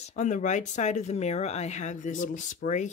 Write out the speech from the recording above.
On the right side of the mirror, I have this little spray.